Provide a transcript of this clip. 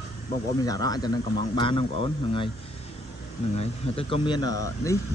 បងប្អូនមានអារម្មណ៍អាចទៅនឹងកំងបានបងប្អូនហ្នឹងហើយហ្នឹងហើយហើយទៅក៏មាននេះ។